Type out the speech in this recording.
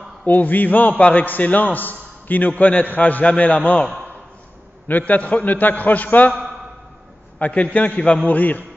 au vivant par excellence qui ne connaîtra jamais la mort. Ne t'accroche pas à quelqu'un qui va mourir.